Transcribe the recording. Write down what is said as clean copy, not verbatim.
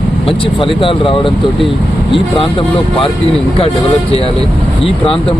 మంచి ఫలితాలు రావడంతో ఈ ప్రాంతంలో పార్టీని ఇంకా డెవలప్ చేయాలి. ఈ ప్రాంతం.